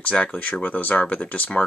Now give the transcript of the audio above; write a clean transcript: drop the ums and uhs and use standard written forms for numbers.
Exactly sure what those are, but they're just marked.